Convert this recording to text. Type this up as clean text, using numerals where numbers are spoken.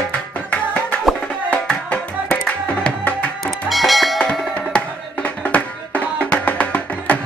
(no speech)